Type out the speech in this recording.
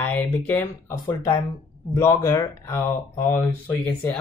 I became a full-time blogger, or so you can say.